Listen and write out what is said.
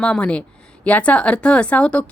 म्हणे. याचा अर्थ असा होतो.